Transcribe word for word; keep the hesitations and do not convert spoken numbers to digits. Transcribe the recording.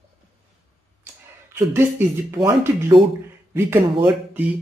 So this is the pointed load. We convert the